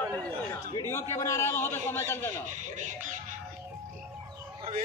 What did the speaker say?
Video क्या बना रहा है वहाँ पे समय चल जाना।